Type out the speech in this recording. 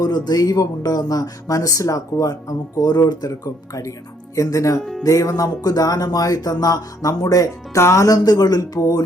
ഒരു ദൈവമുണ്ടെന്ന് മനസ്സിലാക്കുവാൻ നമുക്ക് ഓരോരുത്തർക്കും കഴിയണം. എന്തിന്? ദൈവം നമുക്ക് ദാനമായി തന്ന നമ്മുടെ താലന്തുകളിൽ പോലും.